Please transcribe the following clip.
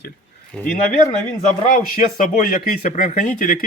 І, наверное, він забрав ще з собою якийсь предохранитель, який.